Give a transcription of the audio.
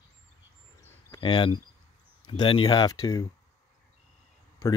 And then you have to produce.